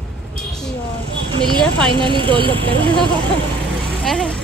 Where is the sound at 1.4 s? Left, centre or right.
Centre.